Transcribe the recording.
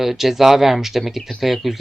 Ceza vermiş demek ki tek ayak.